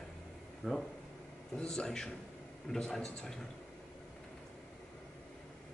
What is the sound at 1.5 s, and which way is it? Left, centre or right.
Speech, centre.